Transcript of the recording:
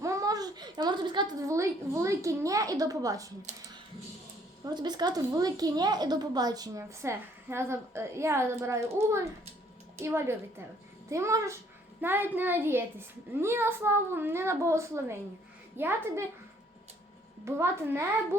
Я можу тобі сказати велике нє і до побачення. Можу тобі сказати велике нє і до побачення. Все. Я забираю уголь і валю від тебе. Ти можеш навіть не надіятись ні на славу, ні на благословення. Я тобі вбивати не буду.